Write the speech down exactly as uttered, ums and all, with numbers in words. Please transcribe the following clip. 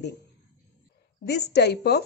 This type of